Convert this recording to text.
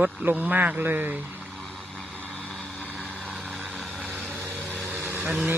ลดลงมากเลย วันนี้